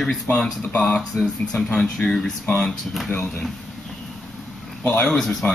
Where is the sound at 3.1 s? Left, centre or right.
Left.